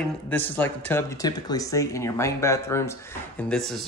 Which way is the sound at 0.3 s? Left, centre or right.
Centre.